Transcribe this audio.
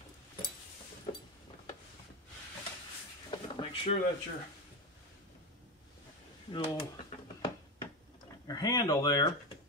Make sure that your handle there.